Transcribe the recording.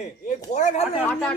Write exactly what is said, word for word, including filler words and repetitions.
এ ঘরে।